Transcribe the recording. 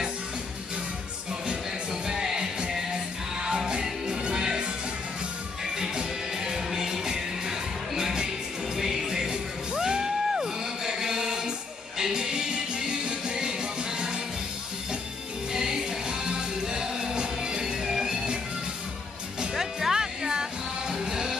Good job, Jeff.